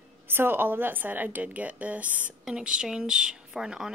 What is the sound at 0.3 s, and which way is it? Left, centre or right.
Speech, right.